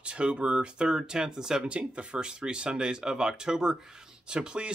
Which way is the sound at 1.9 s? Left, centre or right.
Right.